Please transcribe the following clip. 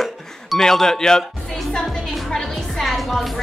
Nailed it, yep. Say something incredibly sad while